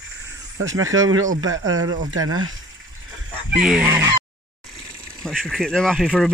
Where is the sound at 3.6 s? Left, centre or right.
Centre.